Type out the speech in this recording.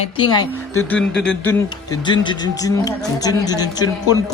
ที่ไงตุนตุนตุนตุนตุนตุนตุนตุนตุนตุนตุนตุนตุนตุนปุน